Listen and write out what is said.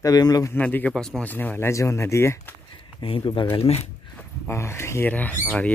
तभी हम लोग नदी के पास पहुंचने वाला है, जो नदी है यहीं पे बगल में। और ये रहा, और ये।